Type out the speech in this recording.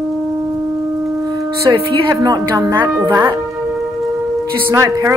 So if you have not done that or that, just know